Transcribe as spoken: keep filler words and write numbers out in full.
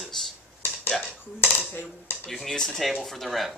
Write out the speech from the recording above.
Yeah. Can we use the table? You can use the table for the R E M.